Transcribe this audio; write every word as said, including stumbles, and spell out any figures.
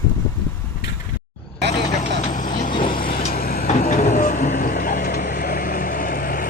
చెప్పలే.